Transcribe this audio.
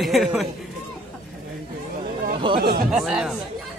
Wala.